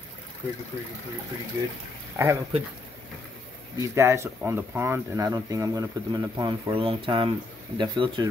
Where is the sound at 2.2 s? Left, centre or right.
Centre.